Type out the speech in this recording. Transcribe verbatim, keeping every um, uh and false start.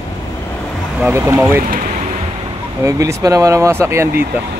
Bago tumawid. Mabilis pa naman ang mga sakyan dito.